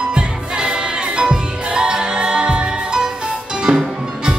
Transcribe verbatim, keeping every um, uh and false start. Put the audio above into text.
Heavens and the earth.